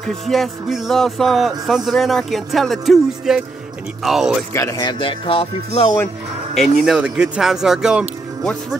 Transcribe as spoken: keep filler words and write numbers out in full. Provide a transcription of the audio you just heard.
Because yes, we love Sons of Anarchy and Tele Tuesday. And you always gotta have that coffee flowing. And you know the good times are going. What's for